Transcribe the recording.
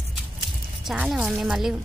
చాలా మమ్మీ మళ్ళీ.